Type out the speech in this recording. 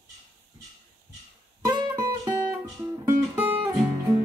(no speech)